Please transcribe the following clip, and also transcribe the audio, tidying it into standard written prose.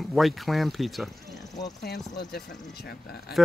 White clam pizza. Yeah. Well, clam's a little different than shrimp.